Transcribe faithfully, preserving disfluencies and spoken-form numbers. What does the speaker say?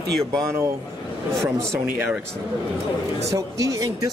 The Urbano from Sony Ericsson. So e-ink.